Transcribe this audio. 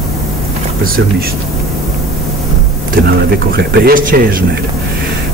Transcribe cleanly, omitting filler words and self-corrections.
Apareceu-me isto. Não tem nada a ver com o rap. Este já é asneira.